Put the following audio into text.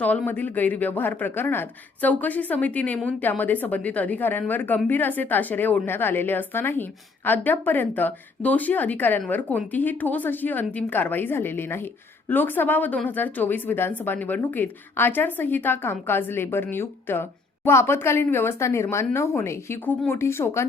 स्टॉलमधील गैरव्यवहार प्रकरणात चौकशी समिती नेमून त्यामध्ये संबंधित अधिकाऱ्यांवर गंभीर असे ताशेरे ओढण्यात आलेले असतानाही अद्यापपर्यंत दोषी अधिकाऱ्यांवर कोणतीही ठोस अशी अंतिम कारवाई झालेली नाही. लोकसभा व 2024 विधानसभा निवडणुकीत आचारसंहिता, कामकाज, लेबर नियुक्त व आपत्कालीन व्यवस्था निर्माण न होणे ही खूप मोठी शोकांतिका.